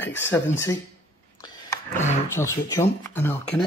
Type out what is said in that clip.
X70, which I'll switch on, and I'll connect.